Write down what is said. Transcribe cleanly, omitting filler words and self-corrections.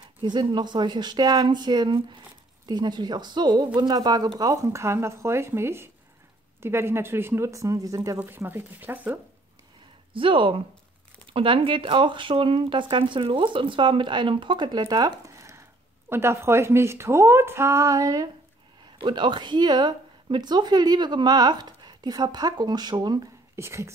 Hier sind noch solche Sternchen, die ich natürlich auch so wunderbar gebrauchen kann. Da freue ich mich. Die werde ich natürlich nutzen. Die sind ja wirklich mal richtig klasse. So, und dann geht auch schon das Ganze los, und zwar mit einem Pocket Letter. Und da freue ich mich total. Und auch hier mit so viel Liebe gemacht, die Verpackung schon. Ich krieg